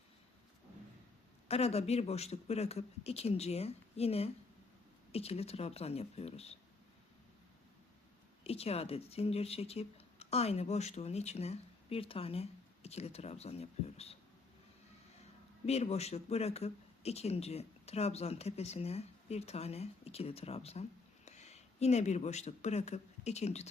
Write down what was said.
Arada bir boşluk bırakıp ikinciye yine ikili trabzan yapıyoruz. 2 adet zincir çekip aynı boşluğun içine bir tane ikili trabzan yapıyoruz. Bir boşluk bırakıp ikinci trabzan tepesine bir tane ikili trabzan. Yine bir boşluk bırakıp ikinci